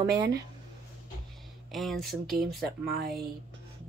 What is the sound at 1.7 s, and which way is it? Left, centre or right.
Speech, centre.